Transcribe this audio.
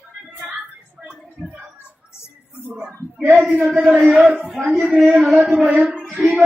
KG Nathakadaiyur Ranjith Nallathupalayam.